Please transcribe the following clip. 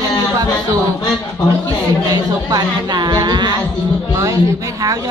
ให้มีความสุข คิดสิ่งใดสมปรารถนา ขอให้ถือไม้เท้า